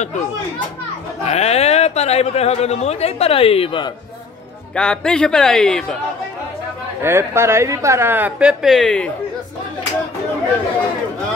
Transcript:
É, Paraíba tá jogando muito, hein, Paraíba? Capricha, Paraíba. É Paraíba e Pará, PP.